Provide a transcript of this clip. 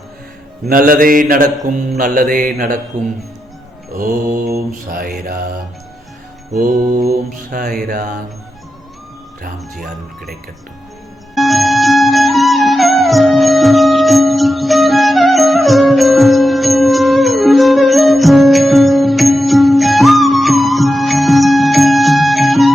நல்லதே நடக்கும், நல்லதே நடக்கும். ஓம் சாய்ராம், ஓம் சாய்ராம். ராம்ஜி அருள் கிடைக்கட்டும்.